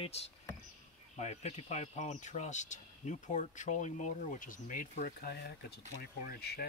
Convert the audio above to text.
My 55-pound Trust Newport trolling motor, which is made for a kayak. It's a 24-inch shad.